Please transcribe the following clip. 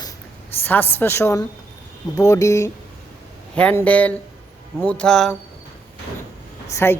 Suspension, body, handle, মুথা, cycle.